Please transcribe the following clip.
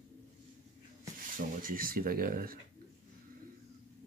So I'll let you see that, guys.